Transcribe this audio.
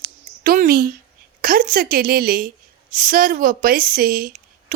तुम्ही खर्च केलेले सर्व पैसे.